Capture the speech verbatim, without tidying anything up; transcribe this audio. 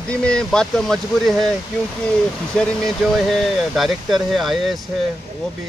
में बात तो मजबूरी है, क्योंकि फिशरी में जो है डायरेक्टर है, आई ए एस है, वो भी।